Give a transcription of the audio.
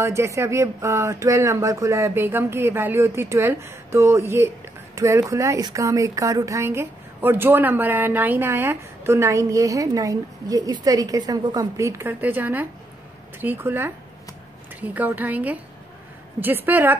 जैसे अब ये 12 नंबर खुला है, बेगम की ये वैल्यू होती है 12, तो ये 12 खुला है, इसका हम एक कार्ड उठाएंगे और जो नंबर आया 9 आया है तो 9 ये है, 9 ये, इस तरीके से हमको कंप्लीट करते जाना है। 3 खुला है, 3 का उठाएंगे, जिस पे रख।